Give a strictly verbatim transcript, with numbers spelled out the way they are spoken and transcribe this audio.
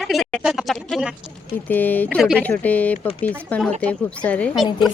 इथे छोटे छोटे पपीज पण होते खूप सारे आणि ते.